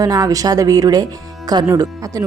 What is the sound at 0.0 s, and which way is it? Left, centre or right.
A woman's voice, right.